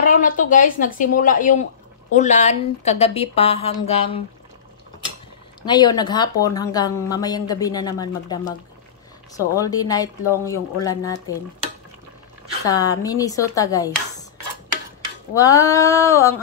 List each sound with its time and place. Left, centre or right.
0.0 s speech: left
5.6 s speech: centre
12.6 s speech: centre
15.3 s speech: centre